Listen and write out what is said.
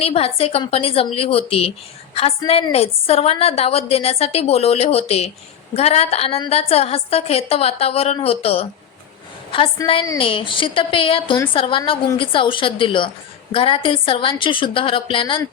भाचे कंपनी जमली होती. हसनैननेच सर्वांना दावत देण्यासाठी बोलवले होते. घरात आनंदाचं हसतंखेळतं वातावरण होतं. हसनैनने शीतपेयातून सर्वांना गुंगीचं औषध दिलं. घरातील सर्वांची शुद्ध हरपल्यानंतर.